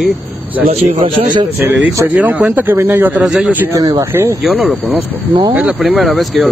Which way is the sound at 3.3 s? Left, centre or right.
Centre.